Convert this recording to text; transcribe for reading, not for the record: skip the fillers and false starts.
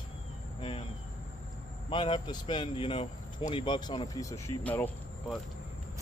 And might have to spend, you know, 20 bucks on a piece of sheet metal, but.